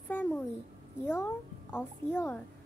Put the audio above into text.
Family, your of your.